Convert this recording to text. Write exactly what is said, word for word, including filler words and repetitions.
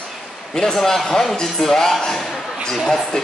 皆様、本日は自発的。